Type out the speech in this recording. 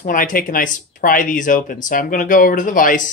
When I take and I pry these open. So I'm going to go over to the vise.